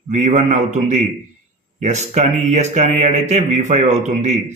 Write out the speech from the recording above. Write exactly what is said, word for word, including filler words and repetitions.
V one అవుతుంది. Yes కానీ ES కానీ యాడ్ అయితే వి ఫైవ్ అవుతుంది.